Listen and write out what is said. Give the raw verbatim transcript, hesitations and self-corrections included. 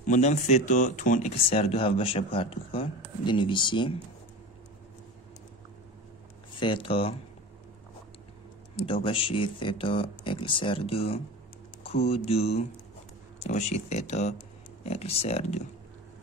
مدام theta تون یەک سەر دوو هەڤبەشە بۆ هەردووکە دنویسیم theta دابەشی theta یەک سەر دوو کو دوو دابەشی theta یەک سەر دوو.